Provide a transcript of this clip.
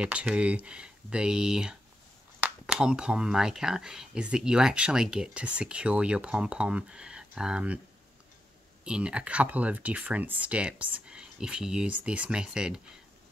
To the PomPom maker is that you actually get to secure your pom-pom in a couple of different steps if you use this method.